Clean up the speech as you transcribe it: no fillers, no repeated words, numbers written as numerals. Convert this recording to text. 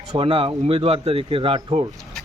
6ના ઉમેદવાર તરીકે રાઠોડ.